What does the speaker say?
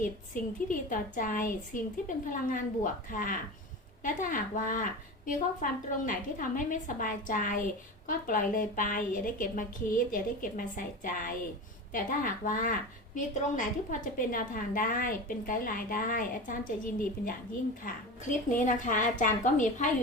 ต สิ่งที่ดีต่อใจ สิ่งที่เป็นพลังงานบวกค่ะ และถ้าหากว่ามีข้อความตรงไหนที่ทำให้ไม่สบายใจ ก็ปล่อยเลยไป อย่าได้เก็บมาคิด อย่าได้เก็บมาใส่ใจ แต่ถ้าหากว่ามีตรงไหนที่พอจะเป็นแนวทางได้ เป็น guideline ได้ อาจารย์จะยินดีเป็นอย่างยิ่งค่ะ คลิปนี้นะคะ อาจารย์ก็มีไพ่